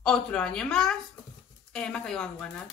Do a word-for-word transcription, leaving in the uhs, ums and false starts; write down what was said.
Otro año más, eh, me ha caído aduanas.